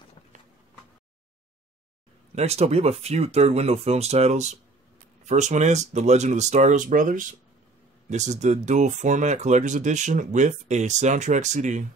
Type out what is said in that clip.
Next up, we have a few Third Window Films titles. First one is The Legend of the Stardust Brothers. This is the dual format collector's edition with a soundtrack CD.